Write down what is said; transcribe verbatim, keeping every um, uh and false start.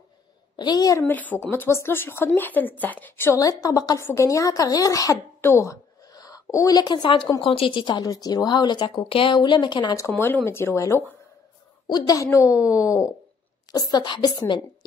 غير من الفوق، ما توصلوش الخدمة حتى لتحت، شغل الطبقة الفوقانيه هكا غير حدوه. ولا كانت عندكم quantité تاع لوز ديروها، ولا تاع كوكاو، ولا ما كان عندكم والو ما ديروا والو. ودهنوا السطح بالسمن.